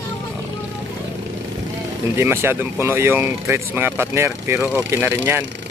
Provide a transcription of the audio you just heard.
Hindi masyadong puno yung crates mga partner, pero okay na rin yan.